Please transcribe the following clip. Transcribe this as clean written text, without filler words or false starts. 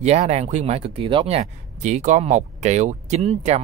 Giá đang khuyến mãi cực kỳ tốt nha, chỉ có 1.900.